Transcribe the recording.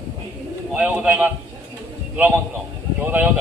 おはようございます。ドラゴンズの京田陽太。